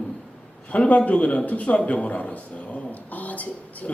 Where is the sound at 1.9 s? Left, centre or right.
Left.